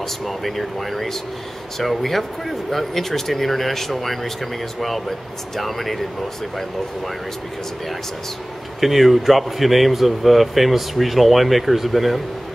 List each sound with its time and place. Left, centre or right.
0.4 s speech: centre
8.8 s speech: centre